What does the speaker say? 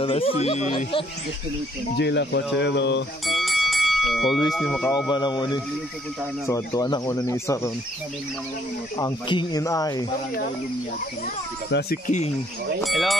Na si Jela Cochero. Always ni makauban na mo ni. So ato anak ko na ni isa ron. Ang King and I. Na si King. Hello.